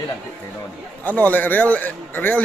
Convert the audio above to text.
A naw le rel, rel.